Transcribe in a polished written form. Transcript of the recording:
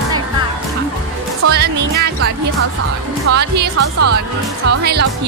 แตกต่างค่ะ โค้ดอันนี้ง่ายกว่าที่เขาสอน เพราะที่เขาสอนเขาให้เราพิ